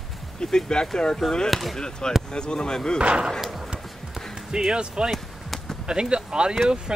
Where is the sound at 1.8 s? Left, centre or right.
Left.